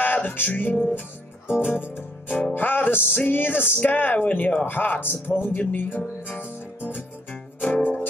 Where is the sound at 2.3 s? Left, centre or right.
Left.